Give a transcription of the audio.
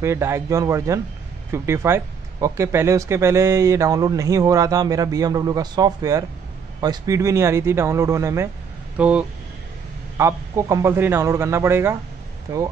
पे डायकजॉन version 55। Okay, पहले उसके पहले ये डाउनलोड नहीं हो रहा था मेरा BMW का सॉफ्टवेयर और स्पीड भी नहीं आ रही थी डाउनलोड होने में, तो आपको कंपलसरी डाउनलोड करना पड़ेगा। तो।